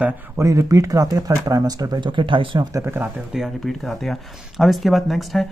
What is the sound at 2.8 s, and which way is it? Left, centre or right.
Speech, right.